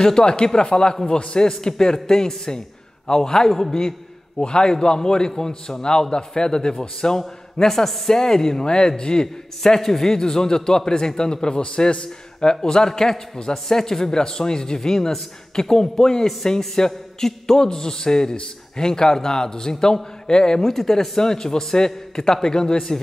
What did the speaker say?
Eu estou aqui para falar com vocês que pertencem ao Raio Rubi, o raio do amor incondicional, da fé, da devoção, nessa série, não é, de 7 vídeos onde eu estou apresentando para vocês os arquétipos, as 7 vibrações divinas que compõem a essência de todos os seres reencarnados. Então é muito interessante você que está pegando esse